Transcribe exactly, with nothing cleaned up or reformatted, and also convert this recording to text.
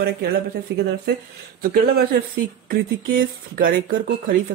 है Kerala blasters FC की तरफ से। तो केरला ब्लास्टर्स एफसी कृतिकेश गारेकर को खरीद।